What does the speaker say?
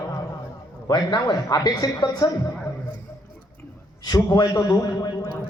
હોય કે ના હોય? અપેક્ષિત પદ છે ને. સુખ હોય તો દુઃખ.